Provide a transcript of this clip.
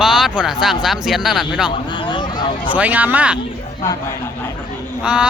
ป๊าดพุ่นน่ะสร้างสามเสียนทั้งนั้นพี่น้อง สวยงามมาก มากมายหลากหลายประเพณี ป๊า